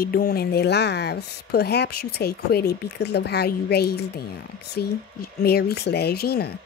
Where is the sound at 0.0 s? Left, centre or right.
Left.